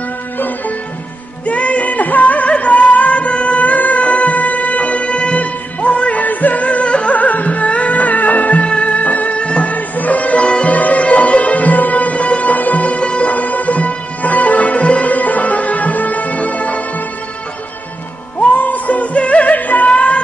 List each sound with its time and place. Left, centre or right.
1.4 s music: left
7.2 s music: left
13.3 s music: left
18.5 s music: left